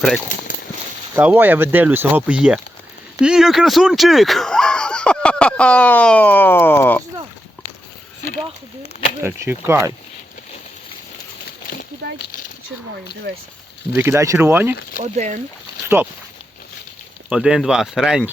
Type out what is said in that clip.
Крику. Та во я видивлюся, гоп є. Є красунчик! Ха-ха-ха! Сюди ходи, Та чекай. Кидай червоні, дивись. Викидай червоні? Один. Стоп. Один, два, сиренький.